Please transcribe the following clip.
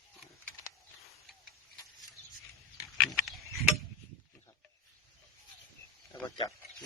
แล้วก็จับ